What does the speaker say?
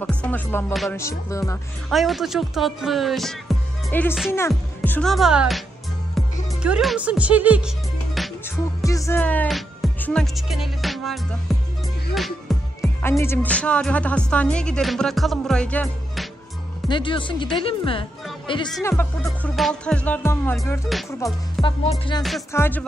Baksana şu lambaların şıklığına. Ay o da çok tatlış. Elif Sinem şuna bak. Görüyor musun çelik? Çok güzel. Şundan küçükken Elif'in vardı. Anneciğim diş ağrıyor. Hadi hastaneye gidelim. Bırakalım burayı, gel. Ne diyorsun, gidelim mi? Elif Sinem bak burada kurbağa taclardan var. Gördün mü kurbağa? Bak mor prenses tacı var.